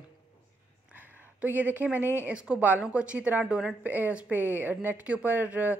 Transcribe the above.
तो ये देखें, मैंने इसको बालों को अच्छी तरह डोनट पे, उस पर नेट के ऊपर।